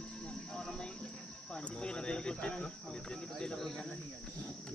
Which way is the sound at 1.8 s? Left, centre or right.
Centre.